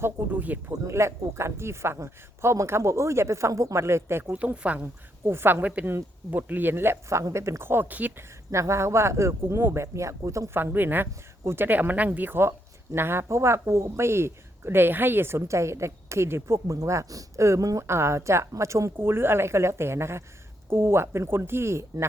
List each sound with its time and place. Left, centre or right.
0.0 s speech: right
0.7 s speech: right
4.3 s speech: centre
5.2 s speech: right
8.5 s speech: right
10.6 s speech: right